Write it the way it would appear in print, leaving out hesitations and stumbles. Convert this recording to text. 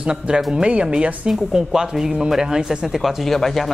Snapdragon 665 com 4 GB de memória RAM e 64 GB de armazenamento.